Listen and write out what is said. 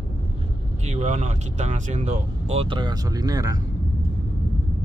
Y bueno, aquí están haciendo otra gasolinera.